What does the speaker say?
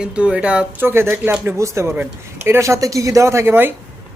কিন্তু এটা চোখে দেখলে আপনি বুঝতে পারবেন। এটার সাথে কি কি দেওয়া থাকে ভাই?